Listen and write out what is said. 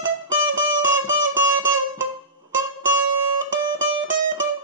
(no speech)